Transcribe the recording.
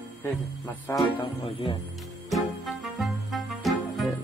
Masa tang oi.